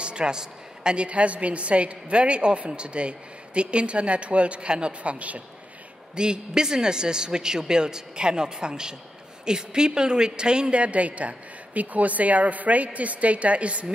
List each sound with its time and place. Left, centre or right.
0.0 s a sound: right
0.9 s a woman's voice: right
6.1 s speech: right
10.8 s a woman's voice: right